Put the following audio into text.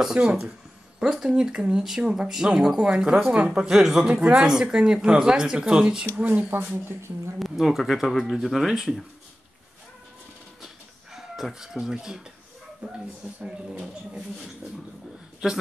Все. Всяких. Просто нитками, ничего вообще, никакого, ну, вот, краска не пахнет за ни такую цену. красика, Ни пластиком, ничего не пахнет таким. Нормально. Ну, как это выглядит на женщине. Так сказать. Выглядит на самом деле не очень. Я думаю, что это другое. Честно.